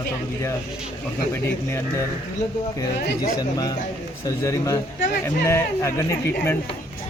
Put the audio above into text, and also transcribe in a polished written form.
તો બીજા ઓર્થોપેડિકની અંદર કે ફિઝિશિયનમાં, સર્જરીમાં એમને આગળની ટ્રીટમેન્ટ.